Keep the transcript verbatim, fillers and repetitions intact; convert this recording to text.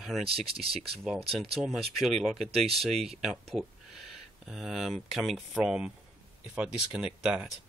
hundred sixty-six volts, and it's almost purely like a D C output um, coming from, if I disconnect that.